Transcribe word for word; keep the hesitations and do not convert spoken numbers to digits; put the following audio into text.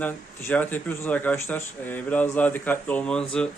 Ticaret yapıyorsunuz arkadaşlar. E, biraz daha dikkatli olmanızı.